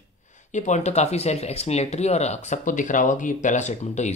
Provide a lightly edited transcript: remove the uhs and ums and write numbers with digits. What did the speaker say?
ये पॉइंट तो काफ़ी सेल्फ एक्सप्लेनेटरी और सबको दिख रहा होगा कि ये पहला स्टेटमेंट तो।